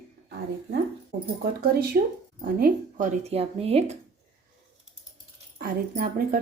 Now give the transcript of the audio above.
આ રીતના ઊભું કટ કરીશું અને ફરીથી આપણે એક આ રીતના આપણે કટ.